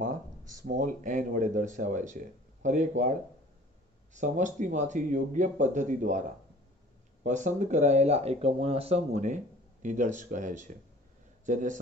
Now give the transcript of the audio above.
Small N વડે દર્શાવાય છે. ફરી એકવાર, સમષ્ટિમાંથી યોગ્ય પદ્ધતિ દ્વારા પસંદ કરાયેલા એકમોના સમૂહને નિદર્શ કહે છે, જેને.